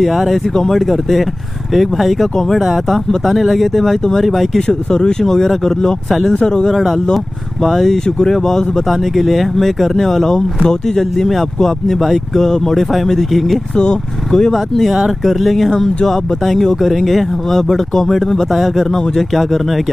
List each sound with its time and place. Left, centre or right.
0.0 s speech: centre
4.6 s speech: left
5.2 s speech: centre
6.7 s speech: centre
13.7 s speech: centre
14.9 s speech: centre